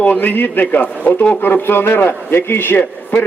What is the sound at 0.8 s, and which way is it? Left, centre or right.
Speech, left.